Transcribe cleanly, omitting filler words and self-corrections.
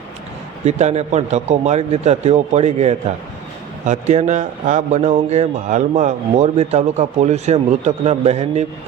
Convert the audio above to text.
પિતાને પણ ધક્કો મારી દેતા તેઓ પડી ગયા હતા. હત્યાના આ બનાવ અંગે હાલમાં મોરબી તાલુકા પોલીસે મૃતકના બહેનની